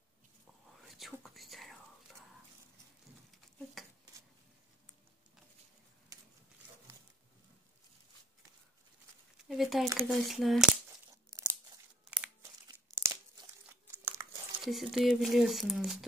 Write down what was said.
Oh, çok güzel oldu. Bakın. Evet arkadaşlar. Sesi duyabiliyorsunuzdur.